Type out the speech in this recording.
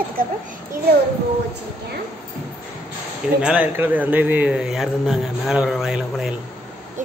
அதுக்கப்புறம் இதில் ஒரு போ வச்சுருக்கேன். இது மேலே இருக்கிறது அந்த இது யார் தந்தாங்க? மேலே வர வளையல்.